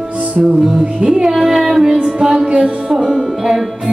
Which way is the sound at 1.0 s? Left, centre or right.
Right.